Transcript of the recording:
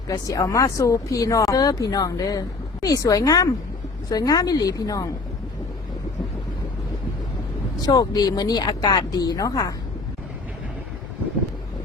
ก็สิเอามาสู่พี่น้องเด้อพี่น้องเด้อนี่สวยงาม สวยงามอีหลีพี่น้อง โชคดีมื้อนี้อากาศดีเนาะค่ะ